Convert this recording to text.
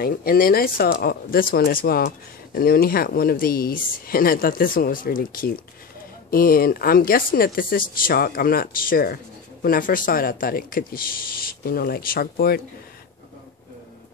And then I saw this one as well, and they only had one of these, and I thought this one was really cute. And I'm guessing that this is chalk. I'm not sure. When I first saw it, I thought it could be, you know, like chalkboard.